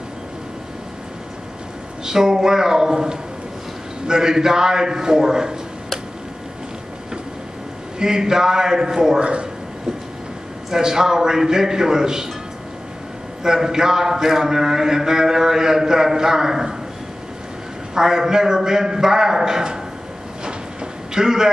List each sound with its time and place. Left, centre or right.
2.0 s a man's voice: centre
8.0 s a man's voice: right
9.2 s speech: right
10.7 s a man's voice: centre
13.4 s a man's voice: right
17.9 s a man's voice: centre
20.4 s a sound: right